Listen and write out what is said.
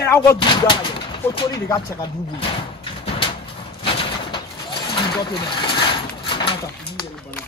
Aw ka du da lajɛ ko toli de ka cɛ ka du bolo. Dɔ tɛ dɛ. An ka taa.